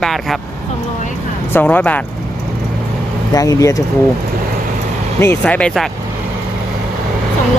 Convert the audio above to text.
บาทครับ 200ค่ะ 200 บาท ยางอินเดียชมพู นี่สายใบสัก 200